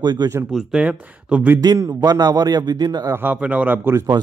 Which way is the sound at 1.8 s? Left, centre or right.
Right.